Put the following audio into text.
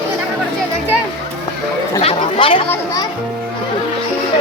দেখা করেছে, দেখছেন?